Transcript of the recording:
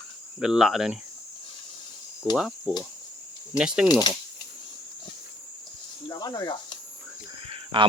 Gelak dah ni. Pukul berapo? 6.30. Mano ya?